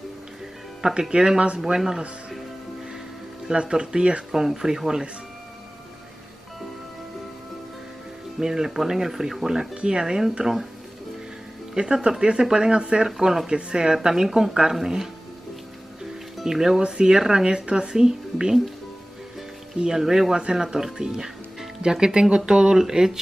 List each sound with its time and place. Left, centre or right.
0.9 s speech: right
1.6 s speech: centre
3.5 s speech: right
4.3 s speech: centre
8.4 s speech: centre
9.8 s speech: right
10.4 s speech: centre
11.7 s speech: right
14.0 s speech: centre
16.4 s speech: centre
17.6 s speech: right
17.9 s speech: right
19.9 s speech: centre
22.8 s speech: centre